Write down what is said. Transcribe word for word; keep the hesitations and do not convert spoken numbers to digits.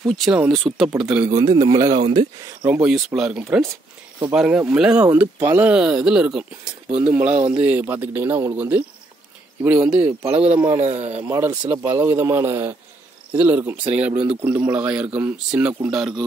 பூச்சிலாம் வந்து சுத்தப்படுத்துறதுக்கு வந்து இந்த மிளகாய் வந்து ரொம்ப யூஸ்ஃபுல்லாக இருக்கும் ஃப்ரெண்ட்ஸ். இப்போ பாருங்கள், மிளகாய் வந்து பல இதில் இருக்கும். இப்போ வந்து மிளகா வந்து பார்த்துக்கிட்டிங்கன்னா உங்களுக்கு வந்து இப்படி வந்து பல விதமான மாடல்ஸில் பல விதமான இதில் இருக்கும், சரிங்களா? இப்படி வந்து குண்டு மிளகாயாக இருக்கும், சின்ன குண்டாக இருக்கும்.